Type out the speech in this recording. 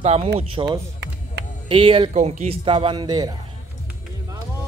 Muchos y el Conquista Bandera.